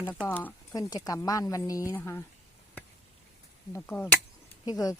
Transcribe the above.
แล้วก็เพื่อนจะกลับบ้านวันนี้นะคะ แล้วก็พี่เคย